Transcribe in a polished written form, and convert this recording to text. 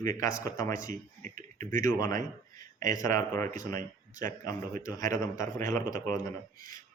কাজ করতাম আইছি, একটু একটু ভিডিও বানাই, এছাড়া আর করার কিছু নাই। যাক, আমরা হয়তো হাইরা দাম, তারপরে হেলার কথা করা যায় না।